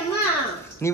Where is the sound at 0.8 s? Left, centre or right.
Centre.